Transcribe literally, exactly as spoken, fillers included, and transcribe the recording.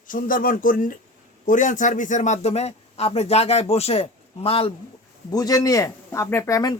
সুন্দরবন কোরিয়ার সার্ভিসের মাধ্যমে আপনি জায়গায় বসে মাল বুঝে নিয়ে আপনি পেমেন্ট।